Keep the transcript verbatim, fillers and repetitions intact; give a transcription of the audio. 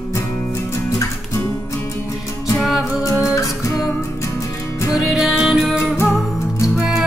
Traveler's cloak, hooded and robed, where